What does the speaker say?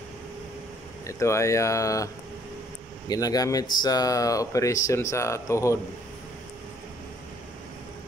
Ito ay ginagamit sa operation sa tuhod.